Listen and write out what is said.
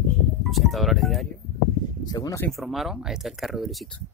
$80 diario. Según nos informaron, ahí está el carro de Luisito.